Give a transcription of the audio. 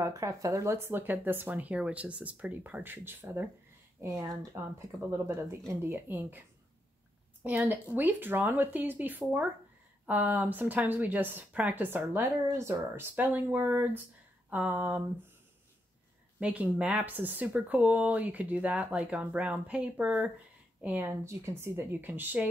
Craft feather. Let's look at this one here, which is this pretty partridge feather, and pick up a little bit of the India ink. And we've drawn with these before. Sometimes we just practice our letters or our spelling words. Making maps is super cool. You could do that like on brown paper, and you can see that you can shade.